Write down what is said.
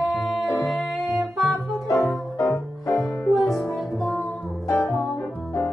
If I forget whispering down.